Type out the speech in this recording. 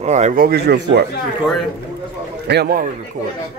All right, go get you a fork. Recording? Yeah, I'm already recording.